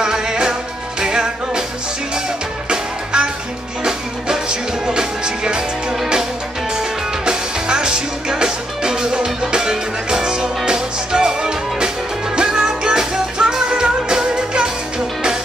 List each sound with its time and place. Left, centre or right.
0.0 s music: centre
2.7 s music: right
7.2 s music: centre